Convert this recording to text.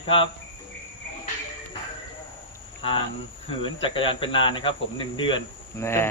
ครับ ห่างเหินจักรยานเป็นนานนะครับผม1 เดือน แน่